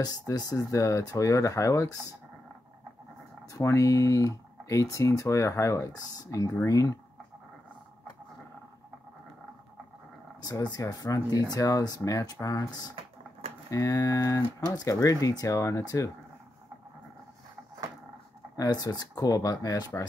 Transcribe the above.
This is the Toyota Hilux. 2018 Toyota Hilux in green. So it's got front detail, this Matchbox, and oh, it's got rear detail on it too. That's what's cool about Matchbox.